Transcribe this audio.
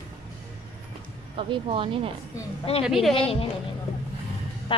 กับพี่พรนี่แหละ เดี๋ยวพี่เดินเอง ให้หนูให้หนู